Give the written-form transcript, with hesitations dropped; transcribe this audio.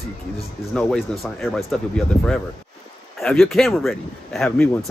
There's no way he's going to sign everybody's stuff. He'll be up there forever. Have your camera ready. That happened to me one time.